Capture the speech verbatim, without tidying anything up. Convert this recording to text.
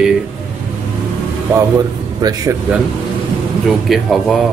Power pressure gun जो कि हवा।